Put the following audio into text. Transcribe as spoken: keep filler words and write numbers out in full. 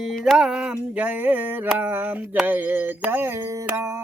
Ram Jay Ram Jay Jay Ram.